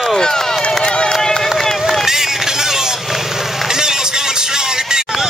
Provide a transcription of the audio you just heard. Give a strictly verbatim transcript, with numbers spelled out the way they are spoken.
Aiden Camillo. Camillo's going strong.